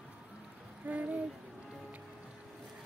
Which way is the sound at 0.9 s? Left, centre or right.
Right.